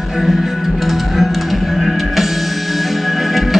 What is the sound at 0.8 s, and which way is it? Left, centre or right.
Music, centre.